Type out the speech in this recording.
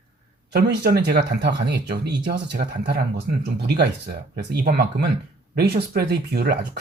젊은 시절엔 제가 단타가 가능했죠. 근데 이제 와서 제가 단타라는 것은 좀 무리가 있어요. 그래서 이번만큼은 ratio spread의 비율을 아주